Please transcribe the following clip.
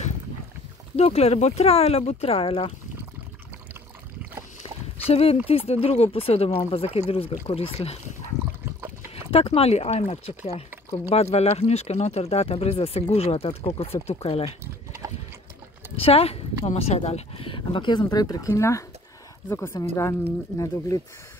Dokler bo trajala, bo trajala. Še vedno tisto drugo posodo bomo pa za kaj drugega koristila. Tak mali ajmarček je, ko oba dva lahko njuške noter data, brez da se gužvata, tako kot so tukajle. Še? Bomo še dali. Ampak jaz sem prej prekinila, zato ker sem jim bila nedogled.